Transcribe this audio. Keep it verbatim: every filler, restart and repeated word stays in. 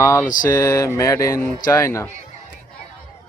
માલ છે made in China.